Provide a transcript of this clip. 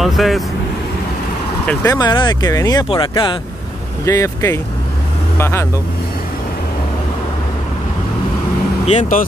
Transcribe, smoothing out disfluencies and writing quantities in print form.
Entonces, el tema era de que venía por acá JFK bajando y entonces